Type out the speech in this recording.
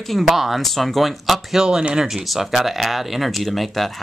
Breaking bonds, so I'm going uphill in energy, so I've got to add energy to make that happen.